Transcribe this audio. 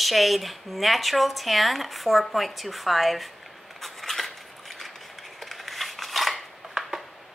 Shade Natural Tan 4.25.